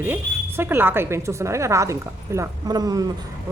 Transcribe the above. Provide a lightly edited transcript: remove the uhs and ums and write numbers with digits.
So ఇక్కడ lock అయిపోయింది చూస్తున్నారు, ఇక రాదు. ఇంకా ఇలా మనం.